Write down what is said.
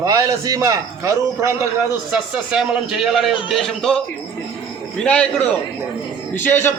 రాయలసీమ కరువు ప్రాంతం కాదు, సస్యశ్యామలం చేయాలనే ఉద్దేశంతో వినాయకుడు విశేష.